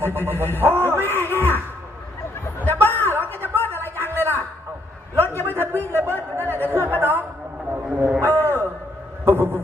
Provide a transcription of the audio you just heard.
พ่อแม่แกจะบ้าเหรอแกจะเบิ้ลอะไรยังเลยล่ะ รถยังไม่ทันวิ่งเลยเบิ้ลอยู่นั่นแหละเดี๋ยวเครื่องก็น็อก เออ